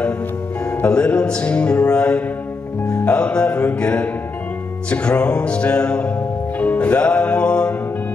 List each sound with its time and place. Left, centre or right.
0.7 s music: centre